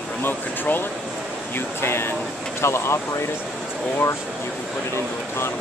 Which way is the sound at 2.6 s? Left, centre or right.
Left.